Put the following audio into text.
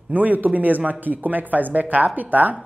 No YouTube mesmo aqui, como é que faz backup, tá?